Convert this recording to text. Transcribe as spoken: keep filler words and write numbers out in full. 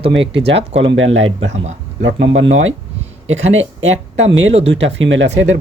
একটি জাত Colombian light Brahma, lot নম্বর নয়। এখানে একটা মেল ও দুইটা ফিমেল আছে। এদের।